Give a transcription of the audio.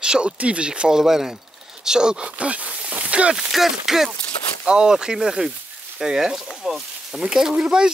Zo tyfus, ik val er bijna in. Zo, kut, kut, kut. Oh, het ging net goed. Kijk hè. Pas op, man. Dan moet je kijken hoe je erbij